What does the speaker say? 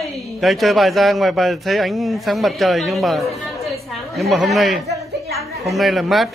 Đây chơi bài ra ngoài bài thấy ánh sáng mặt trời, nhưng mà hôm nay là mát.